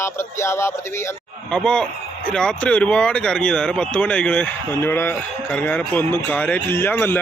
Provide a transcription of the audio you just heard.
അപ്പോൾ രാത്രി ഒരുപാട് കറങ്ങി, നേരെ 10 മണി ആയിക്കണ്. ഒന്നിവിടെ കറങ്ങാനപ്പോൾ ഒന്നും കാര്യമായിട്ടില്ല എന്നല്ല.